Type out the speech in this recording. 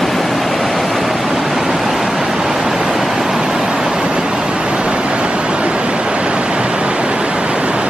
(no speech)